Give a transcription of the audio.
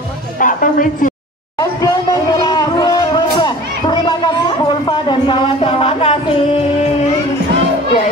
Pak Tumiji. SD Negeri 2 Boja. Terima kasih Bu Ulfa dan kawan-kawan. Terima kasih. Ya.